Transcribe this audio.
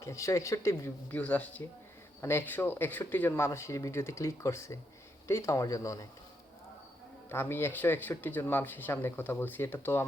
161 views আসছে, মানে 161 জন মানুষ এই ভিডিওতে ক্লিক করছে, এটাই তো আমার জন্য অনেক। তা আমি 161 জন মানুষের সামনে কথা বলছি, এটা তো।